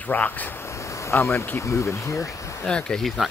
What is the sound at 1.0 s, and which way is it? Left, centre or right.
Speech, left.